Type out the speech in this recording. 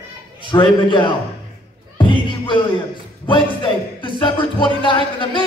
Trey Miguel, Petey Williams, Wednesday, December 29th in the main.